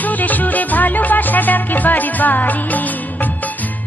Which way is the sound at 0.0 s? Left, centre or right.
Left.